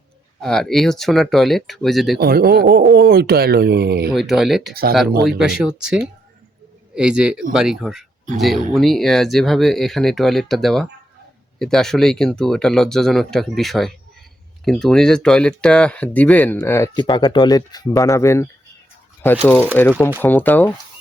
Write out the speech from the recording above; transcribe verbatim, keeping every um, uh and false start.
আর এই হচ্ছে ওনার টয়লেট, ওই যে দেখুন। ওই ও ও ও- ওই টয়লেট, ওই ওই টয়লেট, তার ওই পাশে হচ্ছে এই যে বাড়িঘর, যে উনি আহ, যেভাবে এখানে টয়লেটটা দেওয়া, এতে আসলেই কিন্তু এটা লজ্জাজনক একটা বিষয়। কিন্তু উনি যে টয়লেটটা দিবেন, আহ, একটি পাকা টয়লেট বানাবেন, হয়তো এরকম ক্ষমতাও।